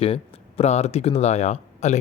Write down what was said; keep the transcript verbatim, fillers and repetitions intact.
പ്രാർത്ഥിക്കുന്നതായ അല്ലെങ്കിൽ.